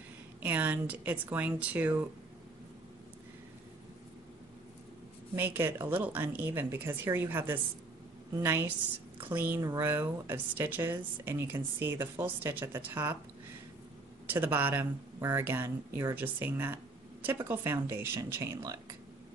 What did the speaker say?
And it's going to make it a little uneven because here you have this nice clean row of stitches, and you can see the full stitch at the top to the bottom, where again you're just seeing that typical foundation chain look.